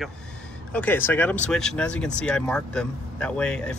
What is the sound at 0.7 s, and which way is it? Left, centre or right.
Speech, centre.